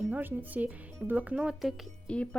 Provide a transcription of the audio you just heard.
І ножниці, і блокнотик, і.